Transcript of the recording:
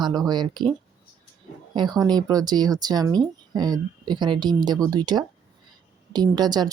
ভালো হয় আর কি। এখন এই পর্যায়ে হচ্ছে আমি এখানে ডিম দেব দুইটা। ডিমটা যার